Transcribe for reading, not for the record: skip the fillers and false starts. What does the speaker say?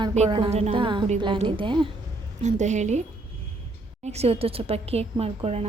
ಬೇಕು ಅಂದರೆ ನಾನು ಕುಡಿಬೋದು ಇದೆ ಅಂತ ಹೇಳಿ. ನೆಕ್ಸ್ಟ್ ಇವತ್ತು ಸ್ವಲ್ಪ ಕೇಕ್ ಮಾಡ್ಕೊಳ್ಳೋಣ.